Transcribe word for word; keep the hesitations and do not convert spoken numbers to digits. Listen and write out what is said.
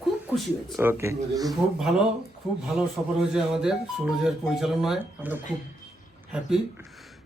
খুব খুশি হয়েছি। ওকে। খুব ভালো, খুব ভালো সফর হয়েছে আমাদের সুরজের পরিচালনায়, আমরা খুব হ্যাপি।